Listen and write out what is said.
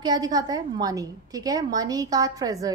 क्या दिखाता है? मनी, ठीक है, मनी का ट्रेजर।